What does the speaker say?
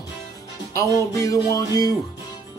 I won't be the one you.